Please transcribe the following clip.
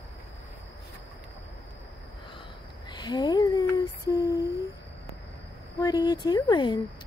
Hey, Lucy. What are you doing?